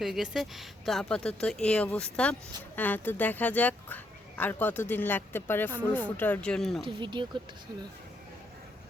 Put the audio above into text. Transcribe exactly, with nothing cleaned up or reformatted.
হয়ে গেছে। তো আপাতত এই অবস্থা। তো দেখা যাক আর কতদিন লাগতে পারে ফুল ফোটার জন্য। ভিডিও করতেছ না?